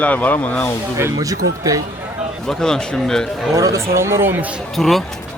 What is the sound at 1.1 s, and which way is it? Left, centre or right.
Speech, right.